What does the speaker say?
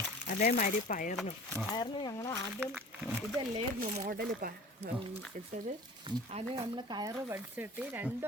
അതേമാതിരി പയറിനും ഞങ്ങൾ ആദ്യം ഇതല്ലായിരുന്നു മോഡൽ ഇട്ടത്. ആദ്യം നമ്മൾ കയറ് പഠിച്ചിട്ട് രണ്ട്.